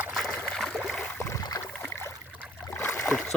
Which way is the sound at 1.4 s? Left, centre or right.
Left.